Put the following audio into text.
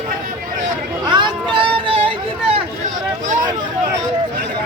আজকের এই দিনে।